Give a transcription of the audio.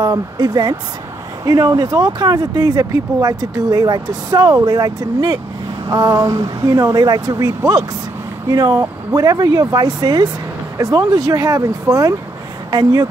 events. You know, there's all kinds of things that people like to do. They like to sew, they like to knit, you know, they like to read books. You know, whatever your vice is, as long as you're having fun and you're